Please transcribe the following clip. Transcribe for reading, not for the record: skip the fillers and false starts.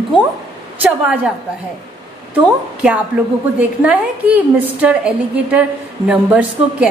को चबा जाता है। तो क्या आप लोगों को देखना है कि mister alligator numbers को